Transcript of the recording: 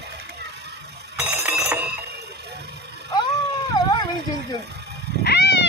Ah,